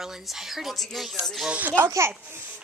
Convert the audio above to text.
Orleans. I heard it's nice. Yeah. Okay.